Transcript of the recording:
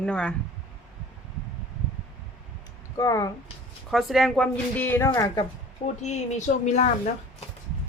เนาะค่ะ ก็ ขอแสดงความยินดีเนาะค่ะกับผู้ที่มีโชคมีลาภเนาะ